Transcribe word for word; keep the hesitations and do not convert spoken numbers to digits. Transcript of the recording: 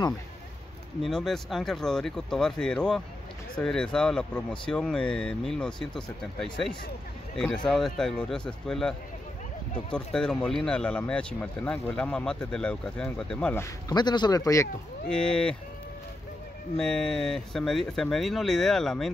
Nombre. Mi nombre es Ángel Rodrigo Tobar Figueroa, soy egresado de la promoción en mil novecientos setenta y seis, egresado de esta gloriosa escuela doctor Pedro Molina de la Alameda Chimaltenango, el alma mater de la educación en Guatemala. Coméntenos sobre el proyecto. Eh, me, se me, se me vino la idea a la mente.